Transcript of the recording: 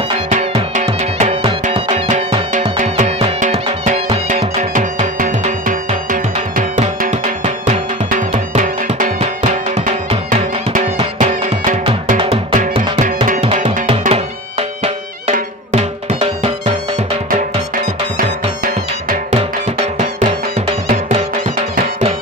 (no speech)